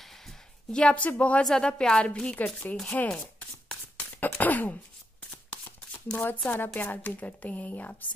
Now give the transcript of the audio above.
ये आपसे बहुत ज़्यादा प्यार भी करते हैं, बहुत सारा प्यार भी करते हैं ये आपसे।